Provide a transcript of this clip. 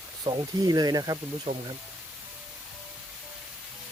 สองที่เลยนะครับคุณผู้ชมครับ